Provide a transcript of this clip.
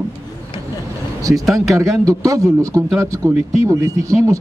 Se están cargando todos los contratos colectivos. Les dijimos.